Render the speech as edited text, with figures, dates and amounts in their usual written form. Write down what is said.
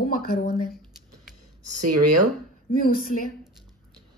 Макарони. Cereal. Мюслі.